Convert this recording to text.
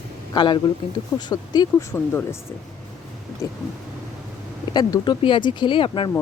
কালারগুলো কিন্তু খুব সত্যিই খুব সুন্দর এসছে। দেখুন, এটা দুটো পেঁয়াজি খেলেই আপনার মন।